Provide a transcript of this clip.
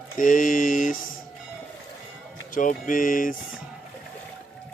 23, 24।